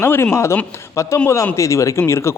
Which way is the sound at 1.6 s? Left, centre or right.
Left.